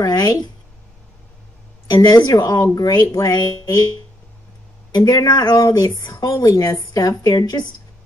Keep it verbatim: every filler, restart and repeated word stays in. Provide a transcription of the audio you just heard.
Pray. And those are all great ways. And they're not all this holiness stuff. They're just